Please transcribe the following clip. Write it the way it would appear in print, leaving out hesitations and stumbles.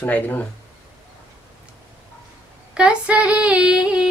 सुनाइदिनु न। कसरी।